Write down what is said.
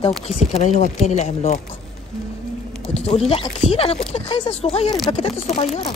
ده والكيس كمان اللي هو التاني العملاق. كنت تقولي لا كتير، أنا قلت لك عايزه الصغير، الباكيتات الصغيرة.